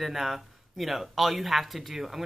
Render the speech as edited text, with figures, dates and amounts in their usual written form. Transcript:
Enough. You know, all you have to do, I'm